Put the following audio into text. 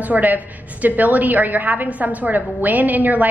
Sort of stability, or you're having some sort of win in your life.